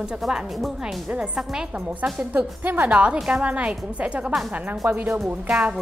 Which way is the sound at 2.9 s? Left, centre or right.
Right.